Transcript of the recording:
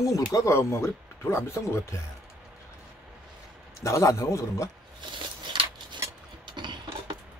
한국 물가가 뭐 그리 별로 안 비싼 것 같아. 나가서 안 사먹어서 그런가?